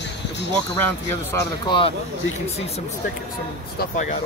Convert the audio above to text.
If you walk around to the other side of the car, you can see some stickers, some stuff I got.